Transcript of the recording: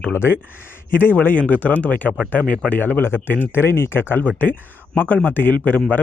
இதேவேளை இன்று திறந்து வைக்கப்பட்ட மேற்படி அலுவலகத்தின் திரை நீக்க கல்வெட்டு மக்கள் மத்தியில் பெரும்.